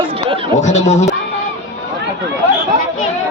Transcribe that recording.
ওখানে মহিলা।